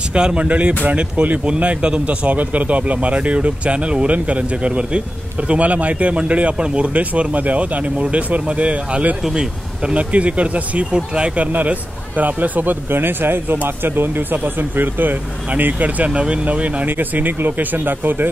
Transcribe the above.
नमस्कार मंडळी, प्रणित कोहली पुन्हा एकदा तुमचं स्वागत करतो आपला मराठी यूट्यूब चॅनल उरण करंजेकरवरती. तर तुम्हाला माहिती आहे मंडळी, आपण मुर्डेश्वरमध्ये आहोत आणि मुर्डेश्वरमध्ये आलेत तुम्ही तर नक्कीच इकडचा sea food try करणारच. तर आपल्यासोबत गणेश आहे जो मागच्या 2 दिवसापासून फिरतोय आणि इकडच्या नवीन नवीन आणि सिनिक लोकेशन दाखवतोय.